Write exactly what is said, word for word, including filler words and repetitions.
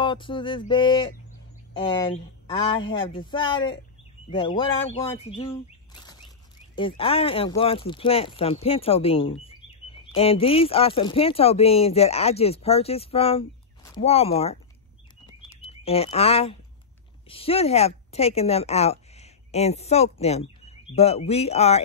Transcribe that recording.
To this bed, and I have decided that what I'm going to do is I am going to plant some pinto beans. And these are some pinto beans that I just purchased from Walmart. And I should have taken them out and soaked them, but we are